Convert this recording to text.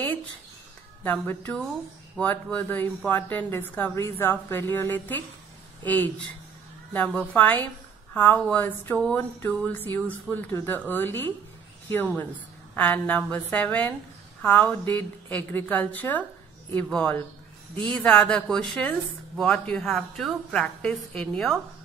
Age. Number 2, what were the important discoveries of Palaeolithic Age? Number 5, how were stone tools useful to the early humans? And number 7, how did agriculture evolve? These are the questions what you have to practice in your